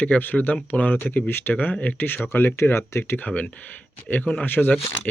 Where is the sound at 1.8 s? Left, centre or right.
Left.